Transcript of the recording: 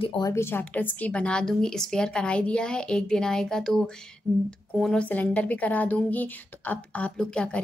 और भी चैप्टर्स की बना दूंगी। स्फीयर कराई दिया है, एक दिन आएगा तो कोन और सिलेंडर भी करा दूंगी। तो अब आप लोग क्या करें।